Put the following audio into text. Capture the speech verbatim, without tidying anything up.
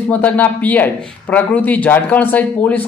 મથકના પીઆઈ પ્રકૃતિ ઝાટકણ સહિત પોલીસ.